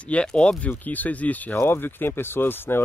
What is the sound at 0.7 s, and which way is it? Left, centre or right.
Speech, left.